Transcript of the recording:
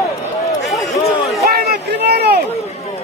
Hai, Mă, Crimarov!